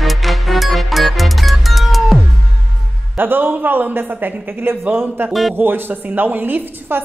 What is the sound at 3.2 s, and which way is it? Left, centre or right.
A woman's voice, right.